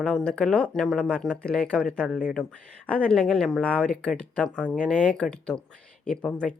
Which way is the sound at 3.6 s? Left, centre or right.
Left.